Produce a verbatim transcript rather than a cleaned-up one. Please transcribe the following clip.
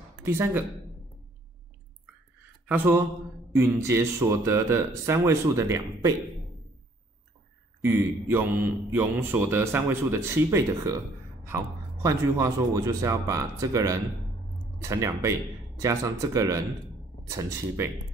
第三个，他说允杰所得的三位数的两倍，与永永所得三位数的七倍的和。好，换句话说，我就是要把这个人乘两倍，加上这个人乘七倍。